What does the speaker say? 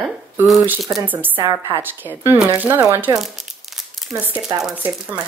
Ooh, she put in some Sour Patch Kids. There's another one too. I'm gonna skip that one, save it for my